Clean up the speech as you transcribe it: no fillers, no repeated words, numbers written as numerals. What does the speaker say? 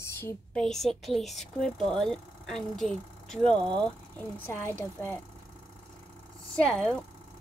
You basically scribble and you draw inside of it. So.